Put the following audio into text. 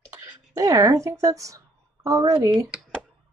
There, I think that's already.